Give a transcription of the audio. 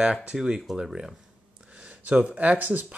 Back to equilibrium. So if X is